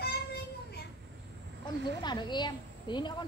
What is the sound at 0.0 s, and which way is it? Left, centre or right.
Child singing, left.